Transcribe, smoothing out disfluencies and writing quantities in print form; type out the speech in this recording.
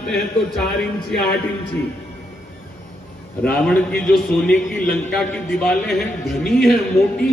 हैं तो 4 इंची 8 इंची। रावण की जो सोने की लंका की दीवारें हैं, घनी है, मोटी।